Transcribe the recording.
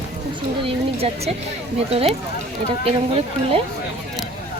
খুব সুন্দর ইউনিক যাচ্ছে ভেতরে। এটা এরকম করে খুলে।